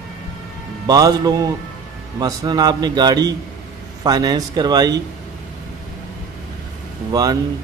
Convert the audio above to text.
बाज़ लोगों, मसलन आपने गाड़ी फाइनेंस करवाई, 1।